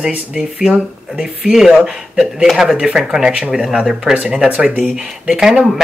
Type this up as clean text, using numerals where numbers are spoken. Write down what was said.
They feel that they have a different connection with another person, and that's why they kind of